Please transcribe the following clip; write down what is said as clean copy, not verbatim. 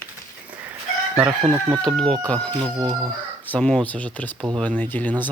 На рахунок мотоблока нового замовив це вже 3,5 неділі назад.